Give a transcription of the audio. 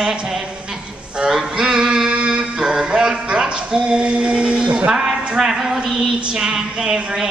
Certain. I've lived a life that's full. I've travelled each and every.